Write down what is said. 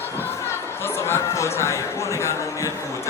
ทศวรรษโพชัยผู้อำนวยการโรงเรียนกู่